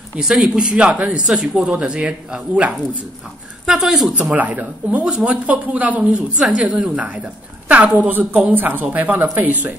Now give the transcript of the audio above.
你身体不需要，但是你摄取过多的这些污染物质。好，那重金属怎么来的？我们为什么会暴露到重金属？自然界的重金属哪来的？大多都是工厂所排放的废水。